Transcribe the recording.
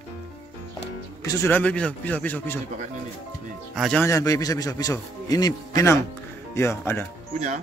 Pisau sudah ambil, pisau, pisau, pisau, pisau. Ini pakai ini nih. Nih. Ah, jangan, jangan pakai pisau, pisau, pisau. Ini pinang. Iya, ada. Punya?